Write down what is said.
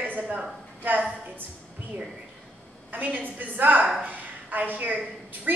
Is about death, it's weird. I mean, it's bizarre. I hear dreams.